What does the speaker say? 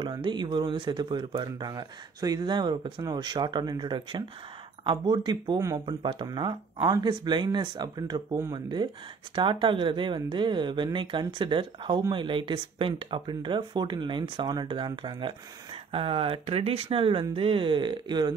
வந்து இவரும் வந்து செத்து போயிருப்பாருன்றாங்க. ஸோ இதுதான் இவரை பற்றின ஒரு ஷார்ட்டான introduction. About the போம் அப்படின்னு பார்த்தோம்னா, on his blindness அப்படின்ற போம் வந்து ஸ்டார்ட் ஆகுறதே வந்து when I consider how my light is spent அப்படின்ற 14 லைன்ஸ் சானட் தான்றாங்க. ட்ரெடிஷ்னல் வந்து இவர் வந்து.